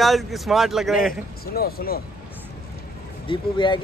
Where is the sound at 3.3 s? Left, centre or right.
Centre.